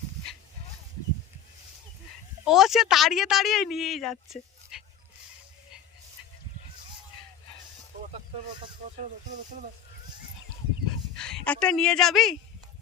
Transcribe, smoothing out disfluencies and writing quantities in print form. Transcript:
ও সে তাড়িয়ে তাড়িয়ে নিয়েই যাচ্ছে। একটা নিয়ে যাবি?